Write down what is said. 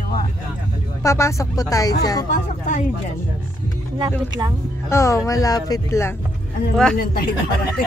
Papasok po tayo dyan. Papasok tayo dyan. Lapit lang. Oo, malapit lang. Alam mo lang tayo darating.